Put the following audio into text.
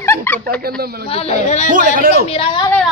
Total que no me lo quitaron. Jule, Canelo. Mira, dale.